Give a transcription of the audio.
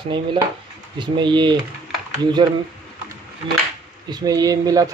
नहीं मिला। इसमें ये यूज़र इसमें ये मिला था।